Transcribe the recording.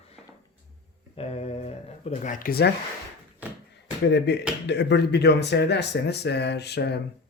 Bu da gayet güzel. Böyle bir öbür videomu seyrederseniz eğer.